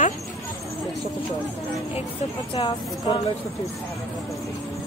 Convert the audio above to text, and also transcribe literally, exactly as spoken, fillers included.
एक सौ पचास। एक सौ पचास का। एक सौ तीस।